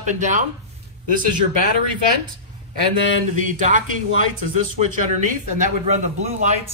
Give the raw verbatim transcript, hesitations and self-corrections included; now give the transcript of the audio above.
And down. This is your battery vent, and then the docking lights is this switch underneath, and that would run the blue lights.